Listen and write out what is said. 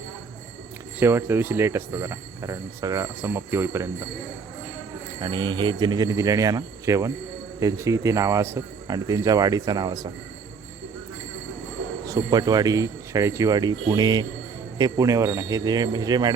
शेवटच्या दिवशी लेट असतं जरा, कारण सगळा समाप्ती होईपर्यंत. आणि हे ज्यांनी ज्यांनी दिल्याने आहे ना जेवण, त्यांची इथे नावं असत आणि त्यांच्या वाडीचं नाव असं सुपटवाडी, शाळेची वाडी, पुणे. हे पुणेवरून हे जे मॅडम.